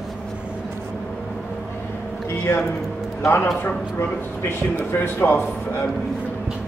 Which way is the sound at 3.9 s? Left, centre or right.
Left.